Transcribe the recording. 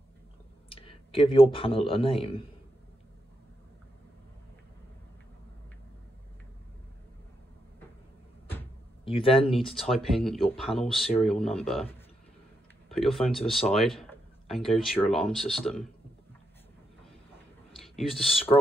Give your panel a name. You then need to type in your panel serial number. Put your phone to the side and go to your alarm system. Use the scroll